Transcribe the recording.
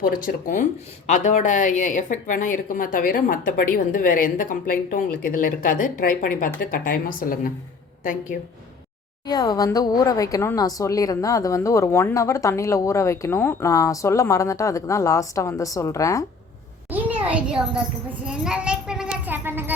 பொரிச்சிருக்கும். அதோட எஃபெக்ட் வேணால் இருக்குமே தவிர மற்றபடி வந்து வேறு எந்த கம்ப்ளைண்ட்டும் உங்களுக்கு இதில் இருக்காது. ட்ரை பண்ணி பார்த்துட்டு கட்டாயமாக சொல்லுங்கள். Thank you. சோயாவை வந்து ஊற வைக்கணும்னு நான் சொல்லியிருந்தேன். அது வந்து ஒரு 1 ஹவர் தண்ணியில் ஊற வைக்கணும். நான் சொல்ல மறந்துட்டேன், அதுக்கு தான் லாஸ்ட்டாக வந்து சொல்கிறேன். இந்த வீடியோ உங்களுக்கு பிடிச்சிருந்தா லைக் பண்ணுங்க, ஷேர் பண்ணுங்க.